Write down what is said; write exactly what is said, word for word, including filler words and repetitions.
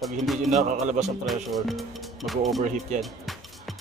Pag hindi nakakalabas ang pressure, mag-overheat yan.